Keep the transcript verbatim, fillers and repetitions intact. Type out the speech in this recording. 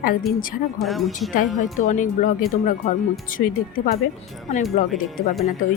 একদিন ছাড়া ঘর মুছি। তাই হয়তো অনেক ব্লগে তোমরা ঘর মুছছই দেখতে পাবে, অনেক ব্লগে দেখতে পাবে না। তো ওই।